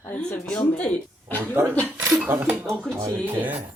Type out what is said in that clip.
아니, 진짜 위험해. 진짜 이거를 어, 그렇지. 아, 이렇게.